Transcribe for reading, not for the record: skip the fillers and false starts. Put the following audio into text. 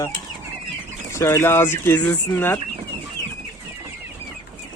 Şöyle azıcık gezilsinler.